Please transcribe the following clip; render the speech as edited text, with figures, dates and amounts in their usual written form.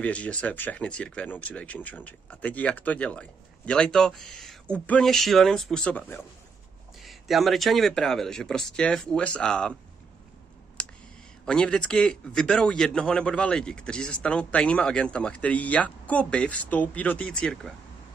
Věří, že se všechny církve jednou přidají k Shincheonji. A teď jak to dělají? Dělají to úplně šíleným způsobem, jo. Ty Američani vyprávěli, že prostě v USA oni vždycky vyberou jednoho nebo dva lidi, kteří se stanou tajnýma agentama, který jakoby vstoupí do té církve.